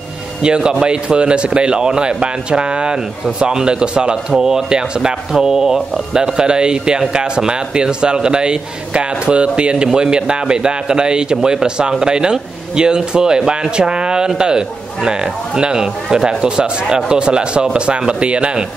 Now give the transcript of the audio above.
យើងក៏បីធ្វើនៅសេចក្តីល្អហ្នឹងឲ្យបានច្រើន សន្សំនៅកុសលធម៌ ទាំងស្ដាប់ធម៌ក្តី ទាំងការសមាទានសិលក្តី ការធ្វើទានជាមួយមេដាបិតាក្តី ជាមួយព្រះសង្ឃក្តីហ្នឹង យើងធ្វើឲ្យបានច្រើនទៅណា ហ្នឹងគឺថាកុសលសោបសម្បទាហ្នឹង។